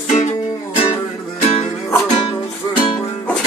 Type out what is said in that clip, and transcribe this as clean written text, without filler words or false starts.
El humo verde, el cerebro no se mueve.